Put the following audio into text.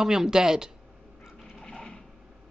Me I'm dead.